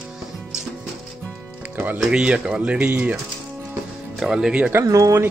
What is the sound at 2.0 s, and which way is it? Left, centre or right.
Speech, centre.